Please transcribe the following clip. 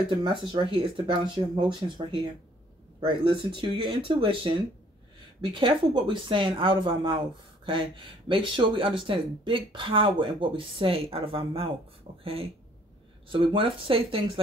The message right here is to balance your emotions right here, right? Listen to your intuition. Be careful what we're saying out of our mouth, okay? Make sure we understand big power in what we say out of our mouth, okay? So we want to say things like,